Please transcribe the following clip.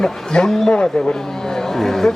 역모가 돼버리는 거예요.